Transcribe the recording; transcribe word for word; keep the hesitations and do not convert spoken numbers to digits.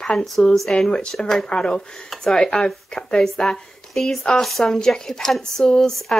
pencils in, which I'm very proud of, so I, I've kept those there. These are some Gecko pencils.